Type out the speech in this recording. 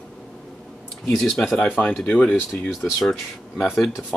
Easiest method I find to do it is to use the search method to